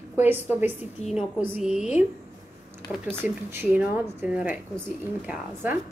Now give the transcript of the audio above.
Questo vestitino così, proprio semplicino, da tenere così in casa.